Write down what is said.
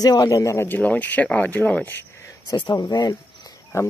Eu olhando ela de longe, ó, de longe. Vocês estão vendo? Vamos.